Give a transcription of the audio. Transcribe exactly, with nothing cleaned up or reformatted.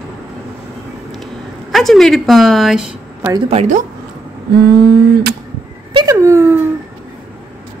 आजा मेरे पास, पाड़ी दो पाड़ी दो। पिकाबू।